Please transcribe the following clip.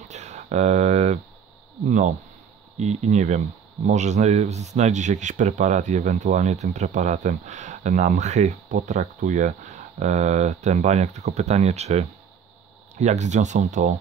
No i nie wiem, może znajdzie się jakiś preparat i ewentualnie tym preparatem na mchy potraktuje ten baniak. Tylko pytanie, czy jak zniosą to